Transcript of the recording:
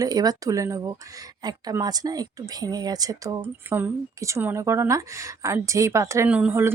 এবার তুলে নেবো। একটা মাছ না একটু ভেঙে গেছে, তো কিছু মনে করো না। আর যেই পাত্রে নুন হলুদ।